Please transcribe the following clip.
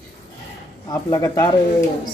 आप लगातार।